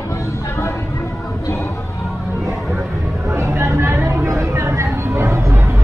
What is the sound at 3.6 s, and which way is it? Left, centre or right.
Music, right.